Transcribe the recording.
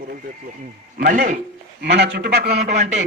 మళ్ళీ మన చుట్టుపక్కల ఉన్నటువంటి.